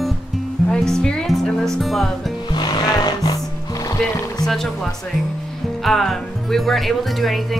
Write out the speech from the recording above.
My experience in this club has been such a blessing. We weren't able to do anything.